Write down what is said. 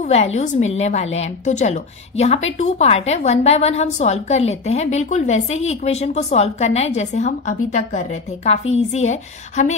Values मिलने वाले हैं। तो चलो यहाँ पे टू पार्ट है, one by one हम सॉल्व कर लेते हैं। बिल्कुल वैसे ही इक्वेशन को सॉल्व करना है जैसे हम अभी तक कर रहे थे, काफी इजी है। हमें।